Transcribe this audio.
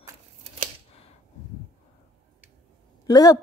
Lưỡi hộp.